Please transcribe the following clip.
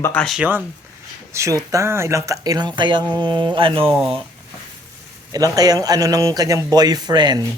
Bakasyon. Shoota, ilang kayang ano ng kanyang boyfriend.